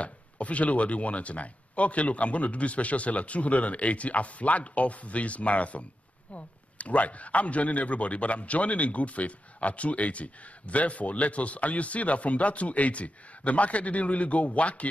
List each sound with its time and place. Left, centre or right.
0.0 s a man's voice: left